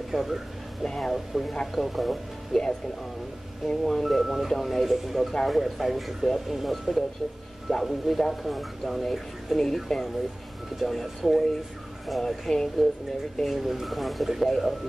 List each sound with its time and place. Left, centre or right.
0.1 s speech: centre
0.8 s speech: centre